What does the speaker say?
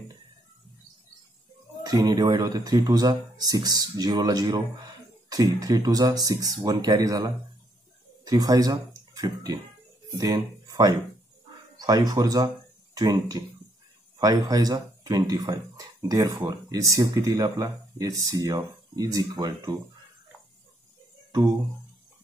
थ्रीने divide होते. Three to जा six, झिरोला zero, three three to जा six, one carry झाला. थ्री फाय जा 15, then five five four जा 20, five five जा 25. Therefore HCF किती येईल आपला? HCF is equal to two.